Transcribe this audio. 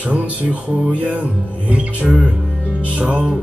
升起火焰，一直烧。